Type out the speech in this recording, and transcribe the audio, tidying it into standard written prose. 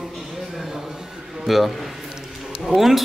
Ja. Und?